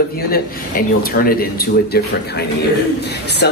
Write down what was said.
Unit and you'll turn it into a different kind of unit.